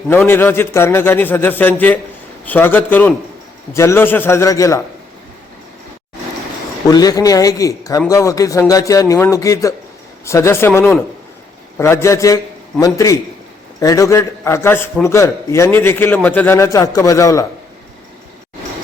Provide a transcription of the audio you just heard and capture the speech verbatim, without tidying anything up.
नवनिर्वाचित कार्यकारी सदस्यांचे स्वागत करून जल्लोष साजरा केला. उल्लेखनीय आहे की खामगाव वकील संघाच्या निवडणुकीत सदस्य म्हणून राज्याचे मंत्री ॲडव्होकेट आकाश फुंडकर यांनी देखील मतदानाचा हक्क बजावला.